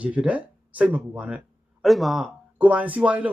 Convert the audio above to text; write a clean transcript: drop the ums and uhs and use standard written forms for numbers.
ဖြစ်တယ်စိတ်မပူပါနဲ့။အဲ့ဒီမှာကိုယ်ပိုင်စီးပွားရေးလုပ်